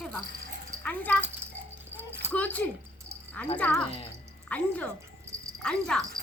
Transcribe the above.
해봐. 앉아. 그렇지. 앉아. 잘했네. 앉아. 앉아.